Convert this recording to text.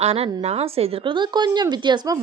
ஆனால் நான் செய்திருக்கிறது கொஞ்சம் வித்தியாசமாக.